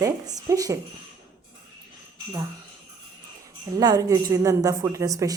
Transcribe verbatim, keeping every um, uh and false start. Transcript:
Special. ഇതാ എല്ലാവരും ചോദിച്ചു, ഇന്ന് എന്താ ഫുഡിന് സ്പെഷ്യൽ?